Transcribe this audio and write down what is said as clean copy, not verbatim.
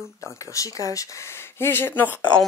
Dankjewel ziekenhuis. Hier zit nog al.